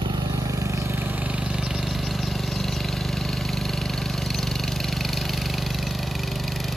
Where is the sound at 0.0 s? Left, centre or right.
Centre.